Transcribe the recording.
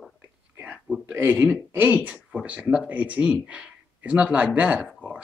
You can put 18, 8 for the second, not 18. It's not like that, of course.